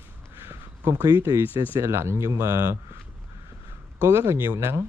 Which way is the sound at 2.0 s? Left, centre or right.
Right.